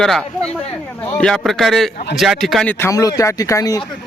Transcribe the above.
करा. या प्रकारे ज्या ठिकाणी थांबलो त्या ठिकाणी.